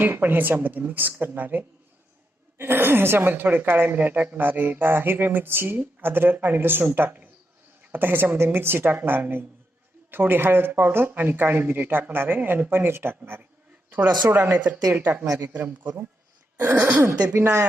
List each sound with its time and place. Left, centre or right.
0.0 s speech: right
17.2 s speech: centre
17.4 s speech: right